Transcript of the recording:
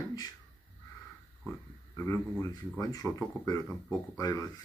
Años. El melón con 45 años lo toco, pero tampoco para el.